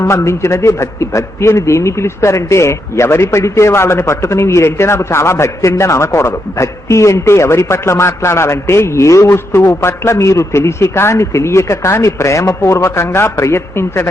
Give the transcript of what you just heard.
సంబంధించినది భక్తి. భక్తి అని దేన్ని పిలుస్తారంటే ఎవరి పడితే వాళ్ళని పట్టుకుని వీరంటే నాకు చాలా భక్తి అండి అని అనకూడదు. భక్తి అంటే ఎవరి పట్ల మాట్లాడాలంటే ఏ వస్తువు పట్ల మీరు తెలిసి కాని తెలియక కాని ప్రేమపూర్వకంగా ప్రయత్నించడం.